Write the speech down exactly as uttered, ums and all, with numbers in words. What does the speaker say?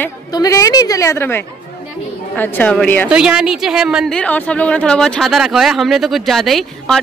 तुम गए नहीं जल यात्रा में? नहीं। अच्छा बढ़िया। तो यहाँ नीचे है मंदिर और सब लोगों ने थोड़ा बहुत छाता रखा हुआ है, हमने तो कुछ ज्यादा ही। और।